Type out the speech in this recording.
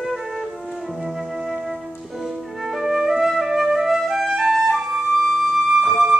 (no speech)